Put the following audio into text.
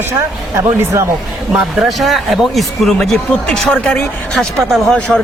এবং নিচে লামক। মাদ্রাসা এবং স্কুলর মাঝে প্রত্যেক সরকারি হাসপাতাল হয়।